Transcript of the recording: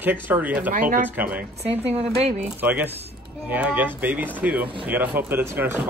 Kickstarter, you have to hope it's coming. Same thing with a baby. So I guess, yeah, I guess babies too. You got to hope that it's going to survive.